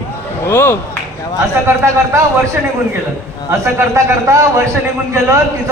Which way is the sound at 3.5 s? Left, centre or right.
Right.